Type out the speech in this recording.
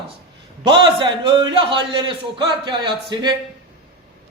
Bazen öyle hallere sokar ki hayat seni.